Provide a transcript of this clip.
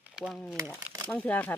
กวางนี่ล่ะ บางเทื่อค่ะ